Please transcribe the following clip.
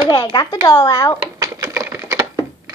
Okay, I got the doll out.